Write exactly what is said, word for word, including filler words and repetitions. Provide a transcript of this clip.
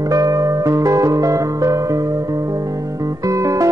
(no speech)